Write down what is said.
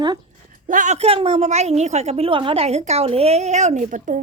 แล้วเอาเครื่องมือมาไว้อย่างนี้ข่อยก็ไปล่วงเอาได้คือเก่าแล้วนี่ประตู